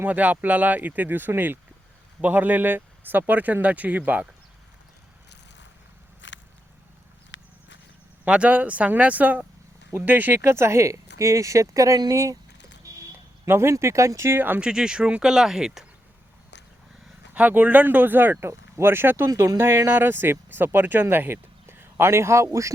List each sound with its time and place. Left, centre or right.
0.0 s speech: centre
8.2 s speech: centre; by 12.4 s right
13.4 s speech: right
14.6 s speech: centre
17.3 s speech: centre; by 22.4 s right